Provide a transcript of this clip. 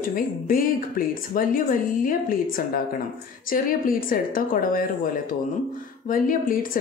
To make big pleats, വലിയ വലിയ pleats ഉണ്ടാക്കണം. ചെറിയ പ്ലീറ്റ്സ് എടുത്താൽ കൊടവയറ് പോലെ തോന്നും. വലിയ പ്ലീറ്റ്സ്.